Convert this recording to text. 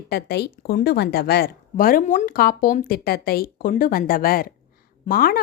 திட்டத்தை கொண்டு வந்தவர். வருமுன் காப்போம் திட்டத்தை கொண்டு வந்தவர்.